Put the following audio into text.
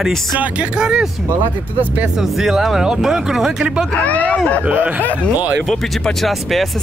Caríssimo. Aqui é caríssimo. Olha lá, tem todas as peças Z lá, mano. Ó o banco, não arranca aquele banco é meu. Ó, eu vou pedir pra tirar as peças.